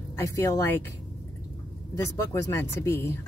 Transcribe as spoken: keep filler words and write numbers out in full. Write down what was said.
I feel like this book was meant to be.